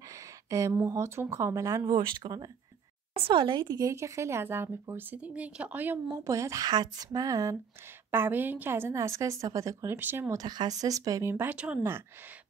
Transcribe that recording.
موهاتون کاملا رشد کنه. سوالای دیگه ای که خیلی ازم می‌پرسید اینه که آیا ما باید حتما برای اینکه از این دستگاه استفاده کنیم پیش متخصص بریم؟ بچه‌ها نه.